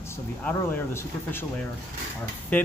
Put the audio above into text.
So the outer layer, the superficial layer, are thin.